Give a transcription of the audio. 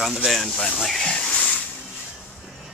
On the van finally.